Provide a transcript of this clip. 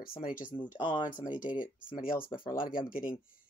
Somebody just moved on, somebody dated somebody else. But for a lot of you, I'm getting